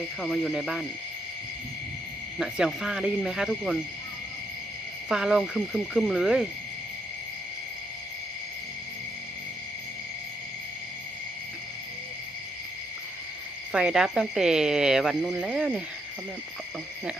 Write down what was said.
เข้ามาอยู่ในบ้าน นะเสียงฟ้าได้ยินไหมคะทุกคน ฟ้าร้องคึมคึมคึมเลย ไฟดับตั้งแต่วันนู้นแล้วเนี่ยเขาไม่เนี่ย